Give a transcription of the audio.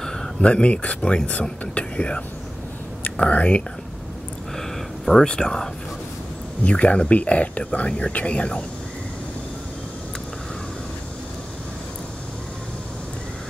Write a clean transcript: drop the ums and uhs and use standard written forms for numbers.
Let me explain something to you. Alright? First off, you gotta be active on your channel.